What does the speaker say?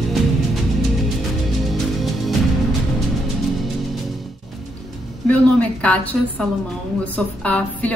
Meu nome é Kátia Salomão, eu sou a filha